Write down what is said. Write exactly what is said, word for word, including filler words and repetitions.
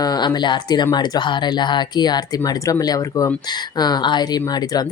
ಆಮೇಲೆ ಆರತಿನ ಮಾಡಿದರು, ಹಾರ ಎಲ್ಲ ಹಾಕಿ ಆರತಿ ಮಾಡಿದರು. ಆಮೇಲೆ ಅವ್ರಿಗೂ ಆಯ್ರಿ ಮಾಡಿದರು. ಅಂದರೆ.